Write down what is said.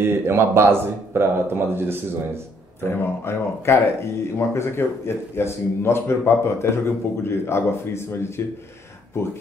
É uma base para tomada de decisões. Então, animal, animal. Cara, e uma coisa que eu, assim, no nosso primeiro papo eu até joguei um pouco de água fria em cima de ti, porque